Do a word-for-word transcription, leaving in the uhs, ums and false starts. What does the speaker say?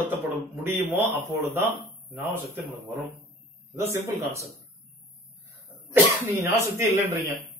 முடியுமோ அப்பொழுதுதான் ஞாபக சக்தி நம்மளுக்கு வரும். இதுதான் சிம்பிள் கான்செப்ட். நீங்க ஞாபக சக்தி இல்லைன்றீங்க.